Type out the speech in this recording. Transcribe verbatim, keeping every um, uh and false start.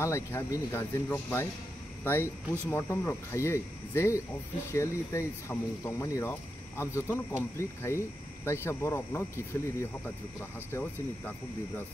Malaikha bini guardian rok bai tai postmortem rok khaiui je officially tei samung tongmani rok ab jotono complete khai taisa borok no kiphilwi ri hoka Tripura hasteo chini takhuk Bibraj.